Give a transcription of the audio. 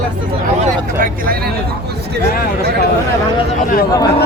এই যে বাচ্চা।